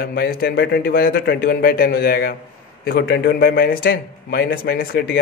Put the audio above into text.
-10 by 21 है तो 21 by 10 हो जाएगा। देखो 21 by -10, minus minus cut गया।